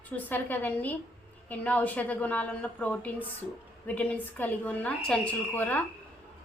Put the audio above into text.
చూసారు కదండి, ఎన్నో ఔషధ గుణాలున్న ప్రోటీన్స్, విటమిన్స్ కలిగి ఉన్న చెంచల కూర.